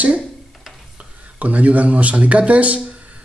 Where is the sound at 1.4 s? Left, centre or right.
Right.